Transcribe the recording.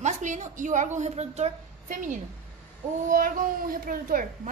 Masculino e o órgão reprodutor feminino. O órgão reprodutor